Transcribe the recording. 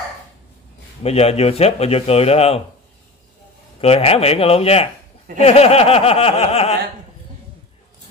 Bây giờ vừa xếp mà vừa cười được không? Cười hả miệng rồi luôn nha.